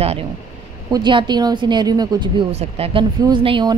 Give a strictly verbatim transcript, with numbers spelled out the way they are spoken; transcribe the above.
जा रहे हो। कुछ यहाँ तीनों सिनेरियो में कुछ भी हो सकता है, कंफ्यूज नहीं होना।